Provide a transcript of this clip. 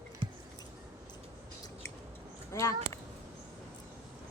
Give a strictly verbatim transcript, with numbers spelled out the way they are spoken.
Kaya.